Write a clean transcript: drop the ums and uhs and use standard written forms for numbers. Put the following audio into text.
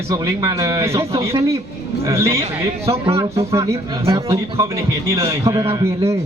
ส่งลิงก์มาเลย ให้ส่งสลิป ลิฟต์ ส่งโอ้ส่งสลิปนะครับ สลิปเข้าไปในเพจนี้เลย เข้าไปทางเพจเลย